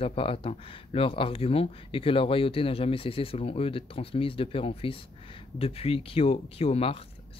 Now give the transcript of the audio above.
A pas atteints. Leur argument est que la royauté n'a jamais cessé, selon eux, d'être transmise de père en fils depuis Kiomars.